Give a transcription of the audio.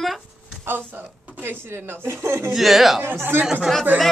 Also, in case you didn't know. Yeah. Now today.